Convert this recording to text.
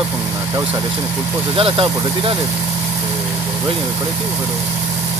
Por una causa de lesiones culposas. Ya la estaba por retirar los dueños del colectivo, pero.